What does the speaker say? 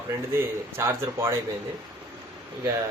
ఫ్రెండ్ది charger పాడైపోయింది. ఇక.